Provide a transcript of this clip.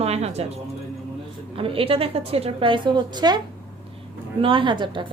9000। আমি এটা দেখাচ্ছি, এটার প্রাইসও হচ্ছে 9000 টাকা।